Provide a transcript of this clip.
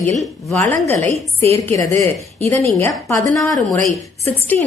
வளங்களை சேர்க்கிறது. இதை நீங்க 16 முறை 16.